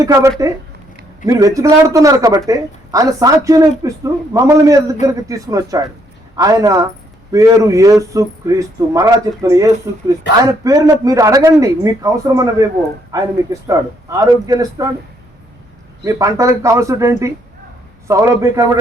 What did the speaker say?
కాబట్టి మీరు వెతుకులాడుతున్నారు కాబట్టి ఆయన సాక్ష్యం ఇప్పిస్తూ మమ్మల్ని మీ దగ్గరికి తీసుకుని వచ్చాడు. ఆయన పేరు యేసు క్రీస్తు. మరలా చెప్తున్నా, యేసు క్రీస్తు. ఆయన పేరున మీరు అడగండి, మీకు అవసరమైనవేవో ఆయన మీకు ఇస్తాడు. ఆరోగ్యాన్ని ఇస్తాడు. మీ పంటలకు కావాల్సినటువంటి సౌలభ్యకరమైన.